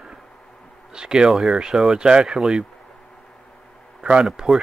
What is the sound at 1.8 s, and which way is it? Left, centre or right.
Speech, centre.